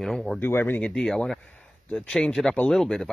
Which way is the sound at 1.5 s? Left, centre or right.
Left.